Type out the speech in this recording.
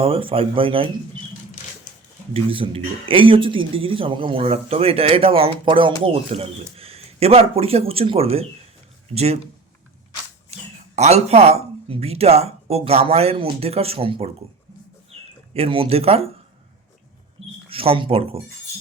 হবে 5/9 degree centigrade. এই হচ্ছে তিনটে জিনিস আমাকে মনে রাখতে হবে। এটা এটা আমার পরে অঙ্ক করতে লাগবে। এবার পরীক্ষা কোশ্চেন করবে যে আলফা, বিটা ও গামা এর মধ্যেকার সম্পর্ক, এর মধ্যেকার সম্পর্ক।